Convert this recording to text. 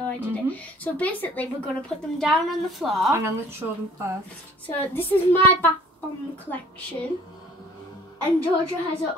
I did it. So basically, we're going to put them down on the floor. Hang on, let's show them first. So this is my bath bomb collection. And Georgia has her